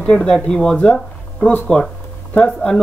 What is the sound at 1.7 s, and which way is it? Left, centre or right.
Speech, centre.